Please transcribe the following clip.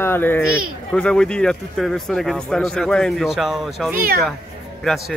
Sì. Cosa vuoi dire a tutte le persone che ti stanno seguendo? Ciao, ciao Luca, grazie.